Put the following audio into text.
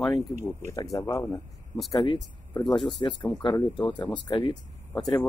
Маленькой буквы. Так забавно. Московит предложил светскому королю то-то. Московит потребовал.